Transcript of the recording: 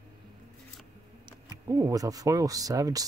Ooh, with a foil Savage